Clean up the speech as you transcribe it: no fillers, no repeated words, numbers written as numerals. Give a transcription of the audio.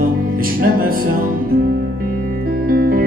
Isch nemme fern.